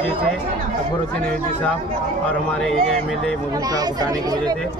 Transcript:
से अकबरुद्दीन ओवैसी साहब और हमारे एरिया MLA Mubeen साहब उठाने की वजह से।